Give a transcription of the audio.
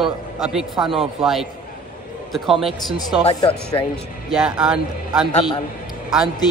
A big fan of like the comics and stuff. Like Doctor Strange. Yeah, and the